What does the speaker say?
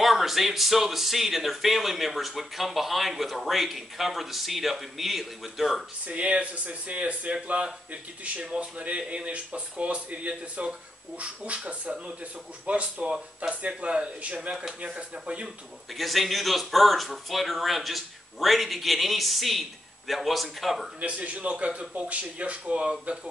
Farmers, they would sow the seed and their family members would come behind with a rake and cover the seed up immediately with dirt. Sėjėjas jisai sėja sėklą ir kiti šeimos nariai eina iš paskos ir jie tiesiog užkasa, nu, tiesiog užbarsto tą sėklą žeme, kad niekas nepaimtų. Because they knew those birds were fluttering around just ready to get any seed that wasn't covered. Nes jie žino, kad paukščiai ieško bet.